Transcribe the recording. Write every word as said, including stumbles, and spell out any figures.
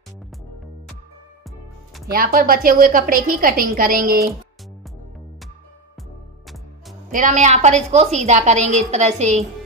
यहाँ पर बचे हुए कपड़े की कटिंग करेंगे। फिर हम यहाँ पर इसको सीधा करेंगे इस तरह से।